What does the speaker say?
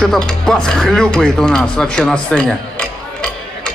Что-то бас хлюпает у нас вообще на сцене.